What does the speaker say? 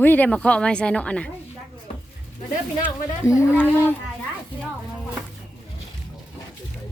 อุ้ยได้มาเคาะไม้ใส่เนาะอันน่ะ มาเด้อพี่น้องมาเด้อ อืม ได้พี่น้อง.